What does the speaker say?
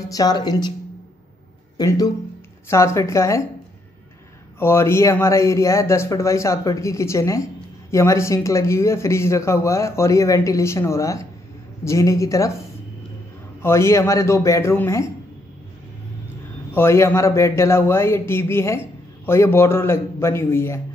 4 inch into 7 feet का है। और ये हमारा एरिया है, 10 feet by 7 feet की किचन है। ये हमारी सिंक लगी हुई है, फ्रिज रखा हुआ है और ये वेंटिलेशन हो रहा है जीने की तरफ। और ये हमारे दो बेडरूम हैं और ये हमारा बेड डला हुआ है, ये टीवी है और ये बॉर्डर बनी हुई है।